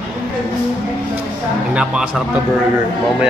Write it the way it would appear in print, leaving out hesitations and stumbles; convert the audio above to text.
Ang napakasarap na burger. Mamaya.